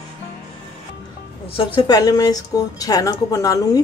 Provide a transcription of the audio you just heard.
सबसे पहले मैं इसको छैना को बना लूँगी।